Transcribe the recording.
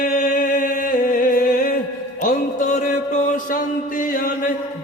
অন্তরে প্রশান্তি আনে।